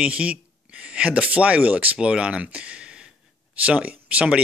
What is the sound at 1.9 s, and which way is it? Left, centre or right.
Speech, right.